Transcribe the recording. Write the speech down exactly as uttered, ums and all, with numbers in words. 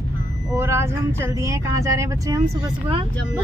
और आज हम चल दिए हैं, कहाँ जा रहे हैं बच्चे हम सुबह सुबह?